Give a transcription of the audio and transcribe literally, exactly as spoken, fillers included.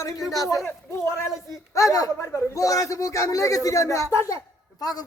বউ হারাই লাইছি। এই বউ আছে, বউকে আমি লেগেছি আমি পাগল।